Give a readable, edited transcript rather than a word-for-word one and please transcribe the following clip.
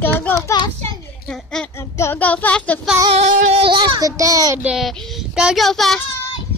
Go, go fast. Go, go fast. Fast. Go, go fast.